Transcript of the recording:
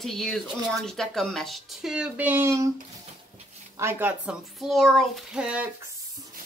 To use orange Decomesh tubing. I got some floral picks.